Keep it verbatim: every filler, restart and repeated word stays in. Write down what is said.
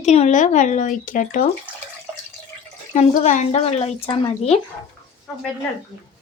ഇതിനുള്ള വെള്ളം ഒഴിക്കുക കേട്ടോ. നമുക്ക് വേണ്ട വെള്ളം ഒഴിച്ചാൽ മതി.